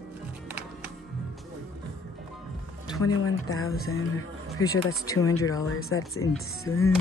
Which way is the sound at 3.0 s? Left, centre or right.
Left.